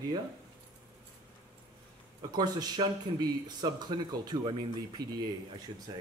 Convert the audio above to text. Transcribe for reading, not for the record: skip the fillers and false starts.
Idea? Of course, a shunt can be subclinical too. I mean the PDA, I should say.